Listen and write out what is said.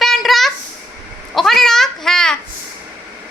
Pant রাখ, ওখানে রাখ। হ্যাঁ।